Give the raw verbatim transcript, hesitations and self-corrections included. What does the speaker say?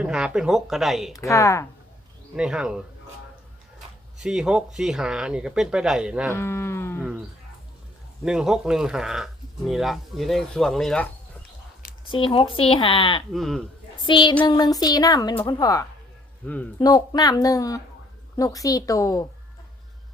เป็นหาเป็นหกก็ได้นะ ค่ะ ในห้าง สี่หกสี่หานี่ก็เป็นไปได้นะ อืม อืม หนึ่งหกหนึ่งหานี่ละอยู่ในช่วงนี้ละ สี่หกสี่ห้า อืม สี่หนึ่งหนึ่งสี่น้ำเป็นบ่คุณพ่อ อืม นกน้ำหนึ่งนกสี่ตัว